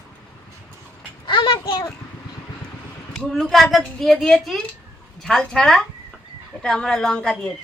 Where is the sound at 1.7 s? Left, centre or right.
Left.